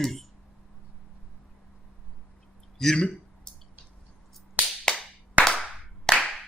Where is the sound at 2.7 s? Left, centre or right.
Centre.